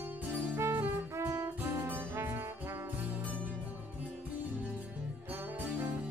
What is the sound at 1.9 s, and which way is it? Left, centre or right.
Brass instrument, right.